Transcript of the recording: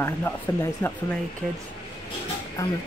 Not for me, it's not for me, kids. And we've